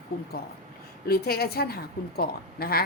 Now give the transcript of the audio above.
คุณก่อน หรือ take action หาคุณก่อนนะคะ